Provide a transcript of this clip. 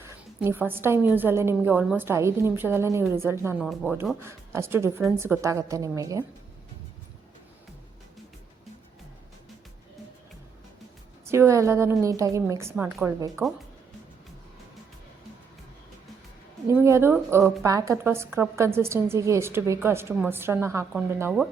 ನೀವು first time ಯೂಸಲ್ಲೇ ನಿಮಗೆ almost 5 ನಿಮಿಷದಲ್ಲೇ ನೀವು ರಿಸಲ್ಟ್ನ ನೋಡ್ಬೋದು. ಅಷ್ಟು ಡಿಫ್ರೆನ್ಸ್ ಗೊತ್ತಾಗುತ್ತೆ ನಿಮಗೆ. ಸೊ ಇವಾಗ ಎಲ್ಲದನ್ನು ನೀಟಾಗಿ ಮಿಕ್ಸ್ ಮಾಡ್ಕೊಳ್ಬೇಕು. ನಿಮಗೆ ಅದು ಪ್ಯಾಕ್ ಅಥವಾ ಸ್ಕ್ರಬ್ ಕನ್ಸಿಸ್ಟೆನ್ಸಿಗೆ ಎಷ್ಟು ಬೇಕೋ ಅಷ್ಟು ಮೊಸರನ್ನು ಹಾಕ್ಕೊಂಡು ನಾವು.